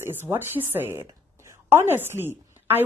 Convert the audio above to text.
Is what she said. Honestly, I